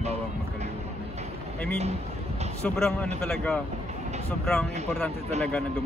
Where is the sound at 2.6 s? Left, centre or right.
Centre.